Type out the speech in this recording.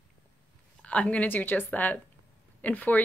I'm gonna do just that. In 4